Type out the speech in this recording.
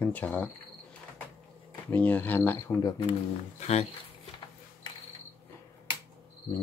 Ngăn trở. Mình hàn lại không được nên mình thay. Mình.